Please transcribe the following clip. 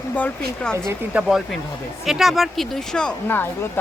বল print আছে। এই যে তিনটা বল প্রিন্ট হবে। এটা আবার কি 200? না, এগুলো।